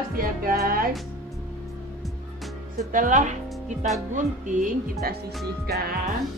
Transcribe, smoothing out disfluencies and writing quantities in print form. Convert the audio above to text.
Ya guys, setelah kita gunting, kita sisihkan.